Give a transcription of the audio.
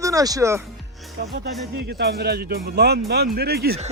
Aşağı. Kafa ne diyor ki tam virajı döndü. Lan lan nereye gidiyor?